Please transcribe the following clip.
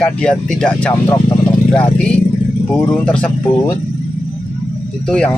Dia tidak jamtrok teman-teman, berarti burung tersebut itu yang